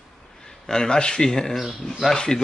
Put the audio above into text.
يعني ما عادش فيه.